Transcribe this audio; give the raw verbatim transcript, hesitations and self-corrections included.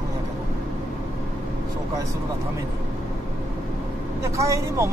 んやけど、紹介するがために。で、帰りも。